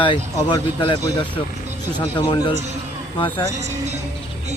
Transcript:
অবর বিদ্যালয় পরিদর্শক সুশান্ত মণ্ডল মহাশয়।